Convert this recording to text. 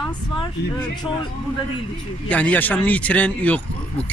Var. Çoğu burada değildi çünkü. Yani yaşamını yitiren yok bu.